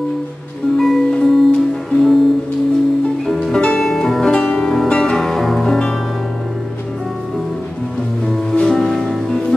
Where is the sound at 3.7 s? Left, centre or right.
Centre.